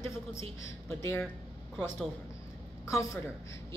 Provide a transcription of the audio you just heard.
Difficulty, but they're crossed over. Comforter.